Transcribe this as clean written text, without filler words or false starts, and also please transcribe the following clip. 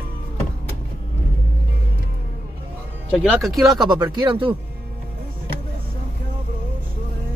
Čak i laka, ki laka pa parkiram tu?